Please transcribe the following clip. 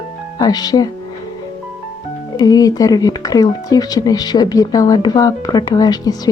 А ще вітер від крил дівчини, що об'єднала два протилежні світи.